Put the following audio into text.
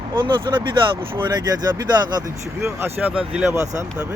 Ondan sonra bir daha kuş oyuna gelecek. Bir daha kadın çıkıyor. Aşağıda zile basan tabii.